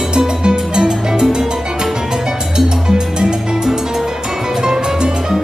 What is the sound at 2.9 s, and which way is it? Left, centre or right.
Music, right.